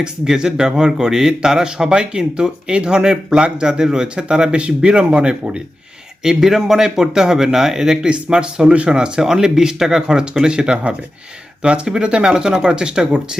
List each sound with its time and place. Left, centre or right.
0.0 s a man's voice: centre
6.2 s a man's voice: centre